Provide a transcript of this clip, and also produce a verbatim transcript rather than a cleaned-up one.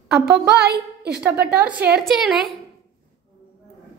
അപ്പോൾ by. ഇഷ്ടപ്പെട്ടവർ share ചെയ്യണേ.